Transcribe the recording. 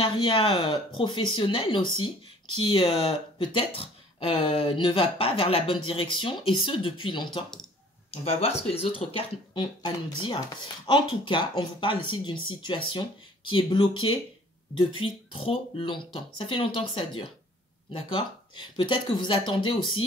Professionnel aussi qui peut-être ne va pas vers la bonne direction et ce depuis longtemps. On va voir ce que les autres cartes ont à nous dire. En tout cas, on vous parle ici d'une situation qui est bloquée depuis trop longtemps. Ça fait longtemps que ça dure. D'accord? Peut-être que vous attendez aussi.